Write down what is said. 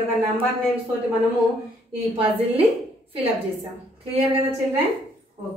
Number names తోటి మనము ఈ పజిల్ని ఫిలప్ చేసాం. క్లియర్ కదా చిల్డ్రన్?